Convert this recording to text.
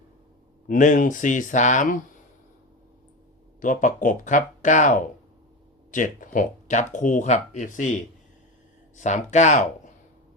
143 ตัวประกบครับ 9 7 6 จับคู่ครับ FC 39